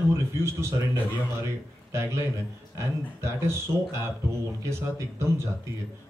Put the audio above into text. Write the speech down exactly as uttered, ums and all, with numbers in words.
Who refuse to surrender, ये हमारे tagline है and that is so apt. वो उनके साथ एकदम जाती है।